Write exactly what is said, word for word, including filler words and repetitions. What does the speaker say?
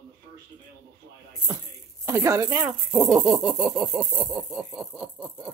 I got it now.